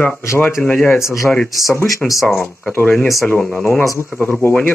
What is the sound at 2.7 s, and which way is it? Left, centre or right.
Speech, left.